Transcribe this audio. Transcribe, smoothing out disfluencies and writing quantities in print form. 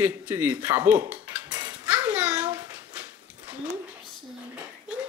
这里跑步。 Oh no.